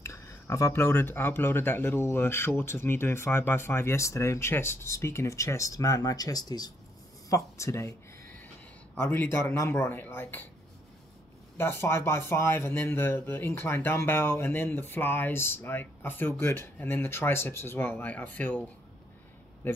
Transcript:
I uploaded that little short of me doing 5x5 yesterday on chest. Speaking of chest, man, my chest is fucked today. I really done a number on it, like that 5x5 and then the incline dumbbell and then the flies, like I feel good. And then the triceps as well, like I feel they've